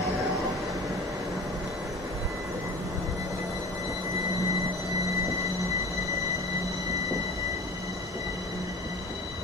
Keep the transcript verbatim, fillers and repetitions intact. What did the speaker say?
(no speech)